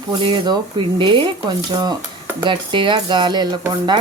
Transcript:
పులియదో పిండి కొంచెం గట్టిగా గాలి వెళ్ళకుండా.